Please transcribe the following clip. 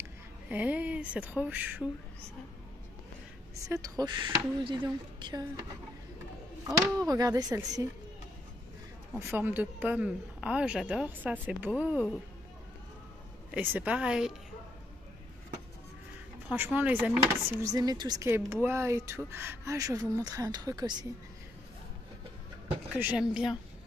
Eh, c'est trop chou, ça. C'est trop chou, dis donc. Oh, regardez celle-ci. En forme de pomme. Ah, j'adore ça, c'est beau. Et c'est pareil. Franchement, les amis, si vous aimez tout ce qui est bois et tout. Ah, je vais vous montrer un truc aussi que j'aime bien.